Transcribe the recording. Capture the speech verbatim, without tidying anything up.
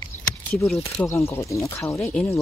집으로 들어간 거거든요. 가을에. 얘는.